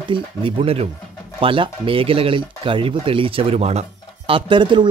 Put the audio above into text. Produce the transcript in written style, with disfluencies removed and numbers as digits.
നിപുണരും പല മേഖലകളിൽ കഴിവ് തെളിയിച്ചവരുമാണ്. അത്തരത്തിലുള്ള